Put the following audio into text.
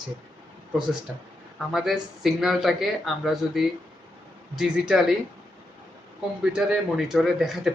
প্রসেসটা। আমাদের সিগন্যালটাকে আমরা যদি ডিজিটালি কম্পিউটারে মনিটরে দেখাতে।